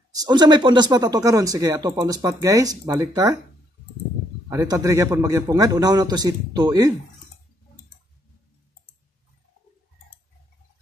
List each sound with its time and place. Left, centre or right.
0.1 s speech: centre
4.5 s speech: centre